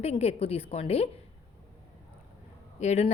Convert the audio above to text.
ఇంకా ఎక్కువ తీసుకోండి. 7.5.